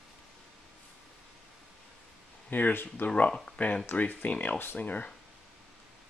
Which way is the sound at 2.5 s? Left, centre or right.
Left.